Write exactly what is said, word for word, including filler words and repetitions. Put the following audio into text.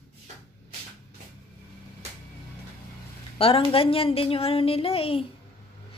Parang ganyan din yung ano nila eh.